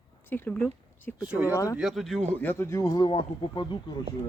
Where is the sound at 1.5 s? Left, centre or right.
Left.